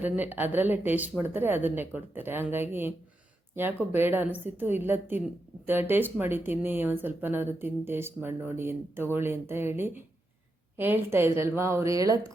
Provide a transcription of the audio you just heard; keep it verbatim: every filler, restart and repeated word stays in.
ಅದರಲ್ಲೇ ಟೇಸ್ಟ್ ಮಾಡ್ತಾರೆ, ಅದನ್ನೇ ಕೊಡ್ತಾರೆ. ಹಂಗಾಗಿ ಯಾಕೋ ಬೇಡ ಅನಿಸ್ತಿತ್ತು. ಇಲ್ಲ, ತಿನ್ ಟೇಸ್ಟ್ ಮಾಡಿ ತಿನ್ನಿ, ಒಂದು ಸ್ವಲ್ಪನಾದರೂ ತಿಂದು ಟೇಸ್ಟ್ ಮಾಡಿ ನೋಡಿ, ತೊಗೊಳ್ಳಿ ಅಂತ ಹೇಳಿ ಹೇಳ್ತಾ ಇದ್ರಲ್ವ, ಅವ್ರು ಹೇಳೋದು.